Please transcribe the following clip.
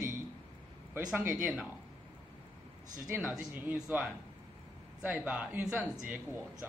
离回传给电脑，使电脑进行运算，再把运算的结果转。